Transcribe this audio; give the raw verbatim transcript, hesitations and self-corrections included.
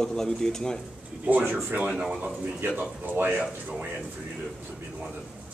Like we did tonight. What was your feeling though when you get the, the layup to go in for you to, to be the one to